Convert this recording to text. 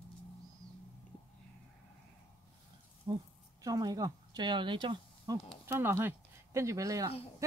好，裝埋呢個，最後你裝，好，裝落去，跟住俾你啦。